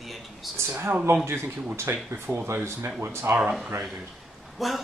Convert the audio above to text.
The end users. So how long do you think it will take before those networks are upgraded? Well,